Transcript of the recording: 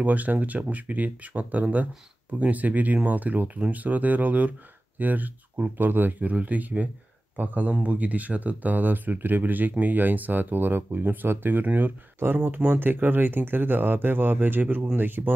Başlangıç yapmış 1.70 bantlarında. Bugün ise 1.26 ile 30. sırada yer alıyor. Diğer gruplarda da görüldüğü gibi. Bakalım bu gidişatı daha da sürdürebilecek mi? Yayın saati olarak uygun saatte görünüyor. Darma Duman tekrar reytingleri de AB ve ABC1 grubunda 2 band.